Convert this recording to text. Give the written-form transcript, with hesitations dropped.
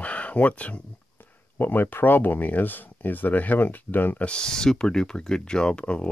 What my problem is, is that I haven't done a super duper good job of